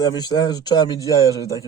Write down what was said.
Ja myślałem, że trzeba mieć jaja, żeby takie.